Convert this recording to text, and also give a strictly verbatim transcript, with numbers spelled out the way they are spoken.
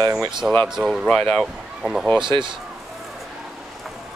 In which the lads will ride out on the horses.